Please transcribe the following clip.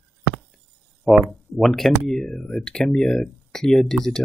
Or one can be, it can be a clear